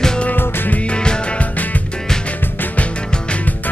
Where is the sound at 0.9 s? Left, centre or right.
Left.